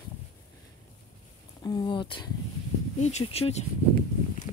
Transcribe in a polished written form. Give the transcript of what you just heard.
Вот. И чуть-чуть.